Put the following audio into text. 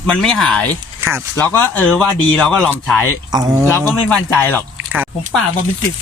มันไม่หาย ครับ เราก็เออว่าดีเราก็ลองใช้ อ๋อ เราก็ไม่มั่นใจหรอก ครับ ผมปาดมาเป็น10